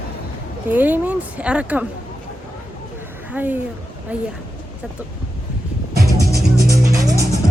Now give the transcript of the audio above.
തേരി means ഇറക്കം. അയ്യോ വയ്യ, ചത്തു.